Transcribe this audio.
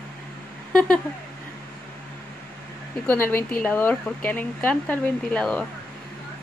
Y con el ventilador, porque a él le encanta el ventilador.